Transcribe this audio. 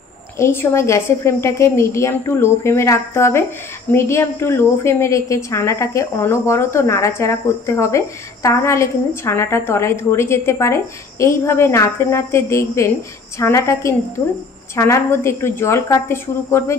এই সময় গ্যাসের ফ্লেমটাকে medium to low ফ্লেমে রাখতে হবে। Medium to low ফ্লেমে রেখে ছানাটাকে অনবরত নাড়াচাড়া করতে হবে, তা নাহলে কিন্তু ছানাটা তলায় ধরে যেতে পারে। এইভাবে নাড়তে নাড়তে দেখবেন ছানাটা কিন্তু ছানার মধ্যে একটু জল কাটতে শুরু করবে।